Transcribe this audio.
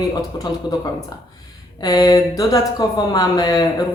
Od początku do końca. Dodatkowo mamy